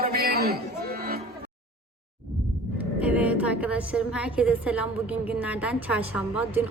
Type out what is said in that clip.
Evet arkadaşlarım, herkese selam. Bugün günlerden çarşamba. Dün